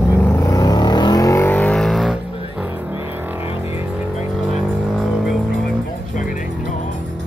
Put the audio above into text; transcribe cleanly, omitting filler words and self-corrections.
Audi engine based on a four-wheel drive Volkswagen car.